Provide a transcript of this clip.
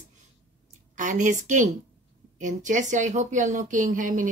And his king. In chess, I hope you all know king है, meaning.